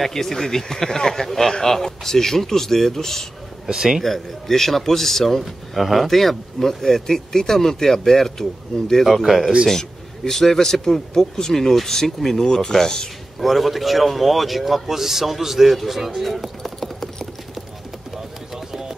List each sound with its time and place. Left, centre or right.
0.0 s speech: centre
3.6 s a man's voice: centre
4.0 s speech: centre
5.4 s speech: centre
9.0 s a man's voice: centre
9.7 s speech: centre
13.4 s a man's voice: centre
18.1 s a sound: centre